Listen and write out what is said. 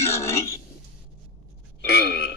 Yes.